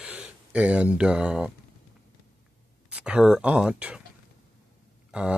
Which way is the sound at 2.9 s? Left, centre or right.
Centre.